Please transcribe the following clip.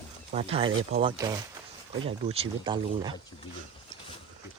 มาถ่ายเลยเพราะว่าแกก็อยากดูชีวิตตาลุงนะ ชีวิต